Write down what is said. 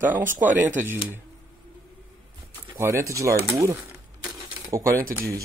Dá uns 40 de largura, ou 40 de